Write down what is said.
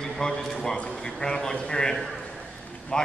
And coaches you want. It's an incredible experience.